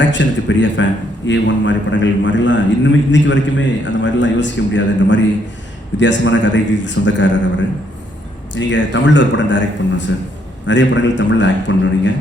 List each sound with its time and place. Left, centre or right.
0.0 s a man's voice: left
8.5 s a man's voice: left